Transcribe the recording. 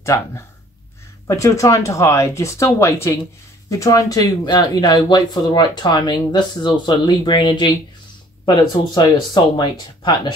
Done. But you're trying to hide. You're still waiting. You're trying to, you know, wait for the right timing. This is also Libra energy, but it's also a soulmate partnership.